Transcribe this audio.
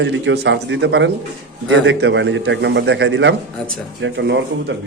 যদি কেউ সার্চ দিতে পারেন, দিয়ে দেখতে পারেন। এই যে ট্যাগ নাম্বার দেখাই দিলাম। আচ্ছা। এটা একটা নর কবুতর।